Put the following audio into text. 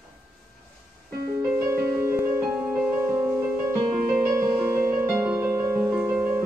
(no speech)